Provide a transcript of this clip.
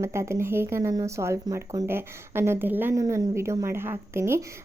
ಮತ್ತು ಅದನ್ನು ಹೇಗೆ ನಾನು ಸಾಲ್ವ್ ಮಾಡಿಕೊಂಡೆ ಅನ್ನೋದೆಲ್ಲನೂ ನಾನು ವೀಡಿಯೋ ಮಾಡಿ ಹಾಕ್ತೀನಿ.